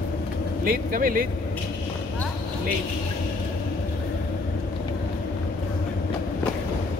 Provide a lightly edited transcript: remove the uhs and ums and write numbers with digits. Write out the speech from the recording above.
Late kami, late. Ha? Late.